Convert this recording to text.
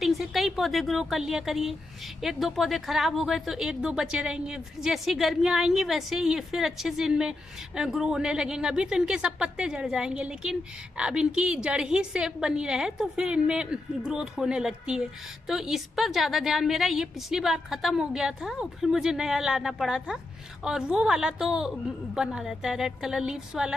से कई पौधे ग्रो कर लिया करिए। एक दो पौधे ख़राब हो गए तो एक दो बचे रहेंगे, फिर जैसी गर्मियाँ आएंगी वैसे ही ये फिर अच्छे से इनमें ग्रो होने लगेंगे। अभी तो इनके सब पत्ते झड़ जाएंगे, लेकिन अब इनकी जड़ ही सेफ बनी रहे तो फिर इनमें ग्रोथ होने लगती है। तो इस पर ज़्यादा ध्यान मेरा, ये पिछली बार ख़त्म हो गया था और फिर मुझे नया लाना पड़ा था, और वो वाला तो बना रहता है red colour leaves वाला।